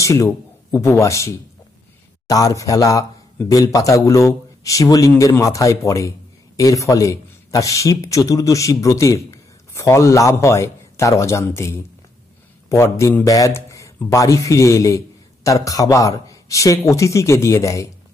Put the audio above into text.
ছিল উপবাসী। তার ফেলা বেলপাতাগুলো শিবলিঙ্গের মাথায় পড়ে। এর ফলে তার শিব চতুর্দশী ব্রতের ফল লাভ হয় তার অজান্তেই। পরদিন ব্যাধ বাড়ি ফিরে এলে তার খাবার সে অতিথিকে দিয়ে দেয়।